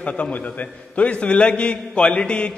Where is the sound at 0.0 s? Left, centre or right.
Left.